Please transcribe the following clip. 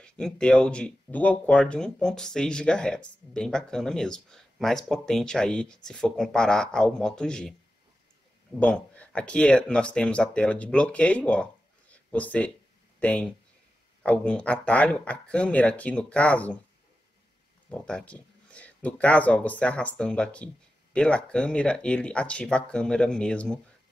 Intel de Dual Core de 1.6 GHz, bem bacana mesmo, mais potente aí se for comparar ao Moto G. Bom, aqui nós temos a tela de bloqueio, ó. Você tem algum atalho, a câmera aqui no caso, vou voltar aqui. No caso, ó, você arrastando aqui pela câmera, ele ativa a câmera mesmo.